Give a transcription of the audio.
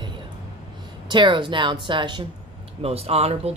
Tarot's now in session. Most honorable.